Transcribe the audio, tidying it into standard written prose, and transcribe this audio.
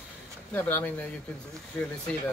Yeah, but I mean, you could clearly see that.